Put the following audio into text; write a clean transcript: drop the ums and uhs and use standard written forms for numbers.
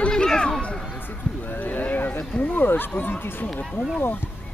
C'est tout. Réponds-moi, je pose une question, réponds-moi.